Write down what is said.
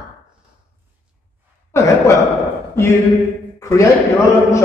Okay, well, you create your own.